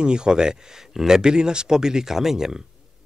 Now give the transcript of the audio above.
Njihove, ne bi li nas pobili kamenjem?